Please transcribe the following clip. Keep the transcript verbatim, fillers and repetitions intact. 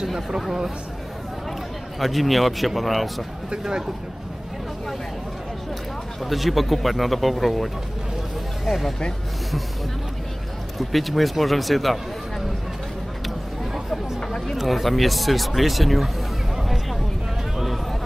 Пробовала. Один мне вообще понравился. Ну так давай купим. Подожди покупать, надо попробовать. Купить мы сможем всегда. Вон там есть сыр с плесенью.